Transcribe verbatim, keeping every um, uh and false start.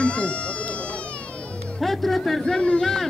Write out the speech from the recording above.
Otro tercer lugar.